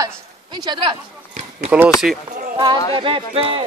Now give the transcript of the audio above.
Nicolosi.